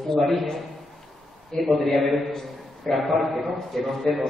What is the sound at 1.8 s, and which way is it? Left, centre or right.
A man's voice, centre.